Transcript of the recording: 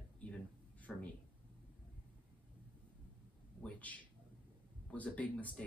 Even for me. Which was a big mistake.